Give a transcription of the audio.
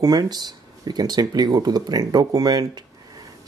Documents. We can simply go to the print document.